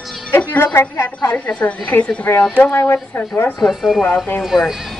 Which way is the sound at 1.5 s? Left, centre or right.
Left.